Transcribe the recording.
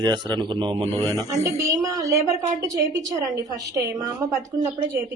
చేస్తారనుకున్నావు నువ్వేనా? అంటే బీమా లేబర్ కార్డు చేయించారండి ఫస్ట్. మా అమ్మ బతుకున్నప్పుడే.